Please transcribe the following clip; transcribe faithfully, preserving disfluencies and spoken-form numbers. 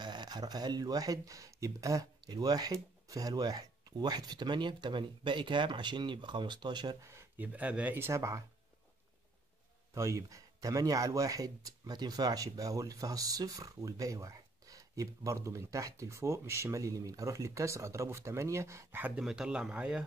أقلل واحد، يبقى الواحد فيها الواحد، وواحد في تمانية بتمانية، باقي كام عشان يبقى خمستاشر؟ يبقى باقي سبعة. طيب تمانية على الواحد ما تنفعش، يبقى أقول فيها الصفر والباقي واحد. يبقى برضو من تحت لفوق مش شمال ليمين، أروح للكسر اضربه في تمانية لحد ما يطلع معايا.